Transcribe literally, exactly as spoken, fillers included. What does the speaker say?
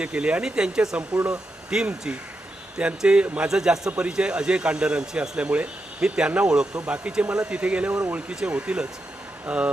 केली आणि त्यांच्या संपूर्ण टीमची, त्यांचे माझा जास्त परिचय अजय कांडरांशी असल्यामुळे मी त्यांना ओळखतो. बाकीचे मला तिथे गेल्यावर ओळखीचे होतीलच. अ,